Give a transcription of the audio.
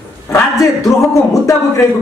राज्यद्रोहको मुद्दा बोकिरहेको।